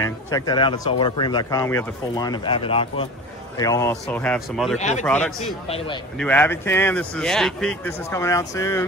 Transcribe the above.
Check that out at saltwateraquarium.com. We have the full line of Avid Aqua. They also have some other cool products. Too, by the way. A new Avid Cam. This is a sneak peek. This is coming out soon.